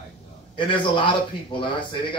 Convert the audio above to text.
And there's a lot of people, and I say they got.